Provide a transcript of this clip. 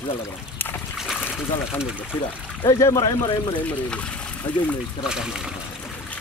এই যে মারা, এই মারা, এই মারা, এই মারা, এই যে।